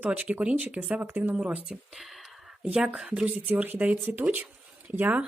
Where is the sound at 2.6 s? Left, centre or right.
Centre.